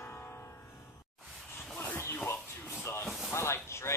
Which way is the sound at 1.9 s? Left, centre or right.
Left.